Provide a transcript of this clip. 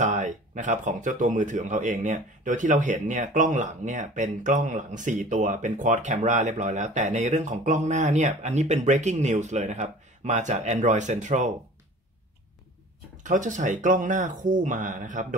ไซน์นะครับของเจ้าตัวมือถือของเขาเองเนี่ย โดยที่เราเห็นเนี่ยกล้องหลังเนี่ยเป็นกล้องหลัง 4 ตัวเป็น quad camera เรียบร้อยแล้ว แต่ในเรื่องของกล้องหน้าเนี่ยอันนี้เป็น breaking news เลยนะครับ มาจาก Android Central เขาจะใส่กล้องหน้าคู่มานะครับ